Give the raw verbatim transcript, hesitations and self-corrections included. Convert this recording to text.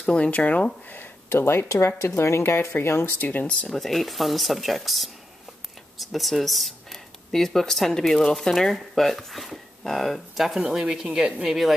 Schooling Journal, Delight Directed Learning Guide for Young Students with eight fun subjects. So this is, these books tend to be a little thinner, but uh, definitely we can get maybe like